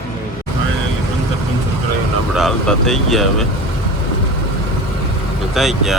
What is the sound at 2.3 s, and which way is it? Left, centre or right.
Speech, centre.